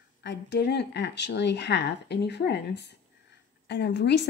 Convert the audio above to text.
I didn't actually have any friends. And I've recently